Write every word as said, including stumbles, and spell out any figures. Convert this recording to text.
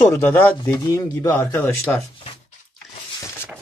Soruda da dediğim gibi arkadaşlar.